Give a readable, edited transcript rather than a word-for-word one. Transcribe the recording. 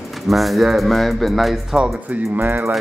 Man, yeah, man, it's been nice talking to you, man.